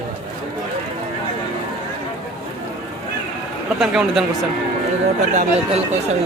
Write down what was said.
ওটার দাম কেমন নির্ধারণ করছেন? ওটার দাম নির্ধারণ করছে।